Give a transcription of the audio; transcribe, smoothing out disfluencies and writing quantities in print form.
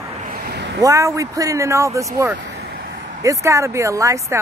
Why are we putting in all this work? It's got to be a lifestyle.